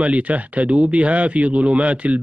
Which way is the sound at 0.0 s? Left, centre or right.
Right.